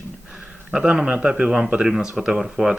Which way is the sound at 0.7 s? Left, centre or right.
Centre.